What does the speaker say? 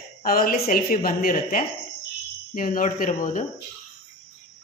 ಆವಾಗಲೇ ಸೆಲ್ಫಿ ಬಂದಿರುತ್ತೆ, ನೀವು ನೋಡ್ತಿರ್ಬೋದು.